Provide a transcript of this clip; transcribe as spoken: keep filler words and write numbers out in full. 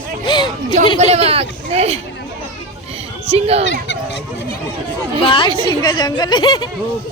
জঙ্গলে বাঘ, সিংহ। বাঘ সিংহ জঙ্গলে।